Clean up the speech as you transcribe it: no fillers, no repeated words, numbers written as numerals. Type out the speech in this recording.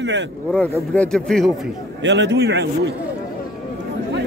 معاه. وراك بنادم فيه وفيه. يلا دوي معاه دوي.